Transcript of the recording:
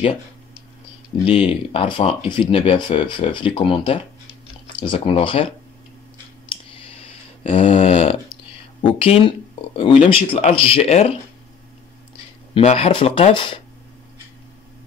كاع، اللي عارفه يفيدنا بها في les commentaires، جزاكم الله خير. وكاين وإلا مشيت ل Alt GR مع حرف القاف.